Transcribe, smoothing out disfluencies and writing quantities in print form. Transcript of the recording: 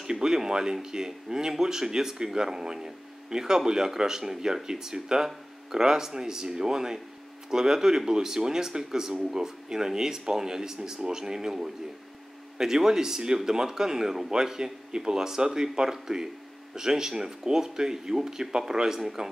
Были маленькие, не больше детской гармонии. Меха были окрашены в яркие цвета, красный, зеленый. В клавиатуре было всего несколько звуков, и на ней исполнялись несложные мелодии. Одевались в селе в домотканные рубахи и полосатые порты, женщины в кофты, юбки по праздникам.